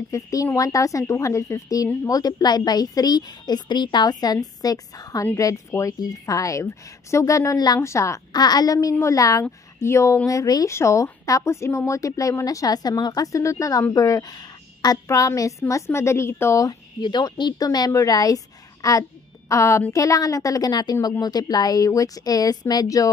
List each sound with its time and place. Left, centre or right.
0.1 s a woman's voice: left
7.8 s speech: left
8.3 s a woman's voice: left
10.7 s speech: left
15.0 s speech: left
16.6 s speech: left